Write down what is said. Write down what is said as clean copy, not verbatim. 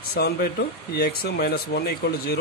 7 by 2 x minus 1 equal to 0.